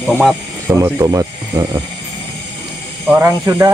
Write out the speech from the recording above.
Tomat. Sama tomat. Orang Sunda.